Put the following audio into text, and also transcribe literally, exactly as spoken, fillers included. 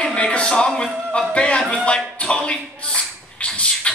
Make a song with a band with like totally.